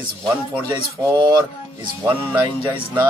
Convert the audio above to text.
Is 1 4 is 4, is 1 9 is 9.